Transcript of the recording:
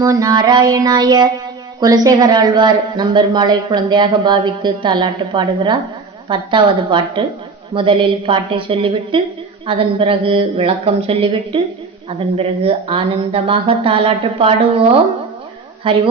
நாராயணாய. குலசேகராழ்வார் நம்பெருமாளை குழந்தையாக பாவித்து தாலாட்டு பாடுகிறார். 10வது பாட்டு. முதலில் பாட்டை சொல்லிவிட்டு அதன் பிறகு விளக்கம் சொல்லிவிட்டு அதன் பிறகு ஆனந்தமாக தாலாட்டு பாடுவோம். ஹரி.